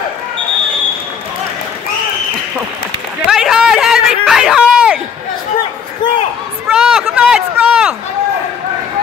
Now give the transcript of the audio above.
Fight hard, Henry! Fight hard! Sprawl! Sprawl! Sprawl! Come on, sprawl!